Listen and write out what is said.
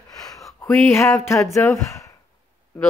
We have tons of